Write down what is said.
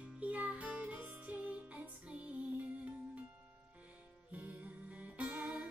Jeg har lyst til at skrige. Her er.